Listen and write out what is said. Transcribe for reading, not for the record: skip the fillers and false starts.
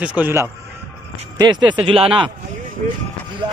इसको झुलाओ, तेज तेज से झुलाना।